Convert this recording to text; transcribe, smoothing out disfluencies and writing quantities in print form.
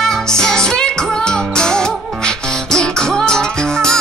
As we grow apart.